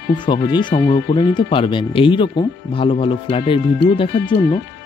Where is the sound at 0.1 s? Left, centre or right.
Centre.